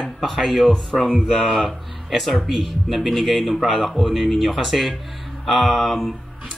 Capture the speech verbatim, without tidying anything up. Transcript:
Pa kayo from the S R P na binigay ng product owner ninyo kasi um,